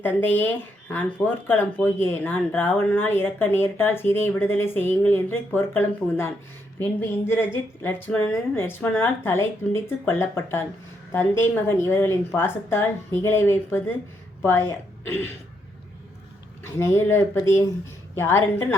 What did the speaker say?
தந்தையே, நான் போர்க்களம் போகிறேன். நான் ராவணனால் இறக்க நேரிட்டால் சீதையை விடுதலை செய்யுங்கள் என்று போர்க்களம் புகுந்தான். பின்பு இந்திரஜித் லட்சுமணனால் தலை துண்டித்து கொல்லப்பட்டான். தந்தை மகன் இவர்களின் பாசத்தால் நெகிழ வைப்பது யாரென்று.